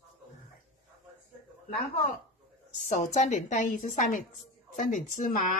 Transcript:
然后手沾点蛋液，这上面沾点芝麻。